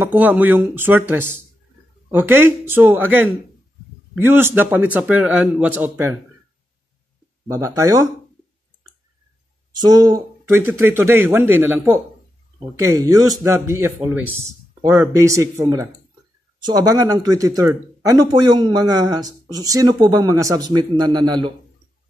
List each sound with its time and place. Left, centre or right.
0.1 s speech: centre
7.4 s speech: centre
9.8 s speech: centre